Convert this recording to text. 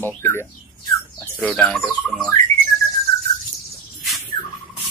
Mobil ya Mas Bro. Nah itu semua.